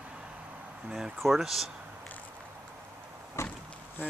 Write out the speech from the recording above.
In Anacortes.